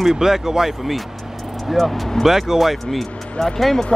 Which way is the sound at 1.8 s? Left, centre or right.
Centre.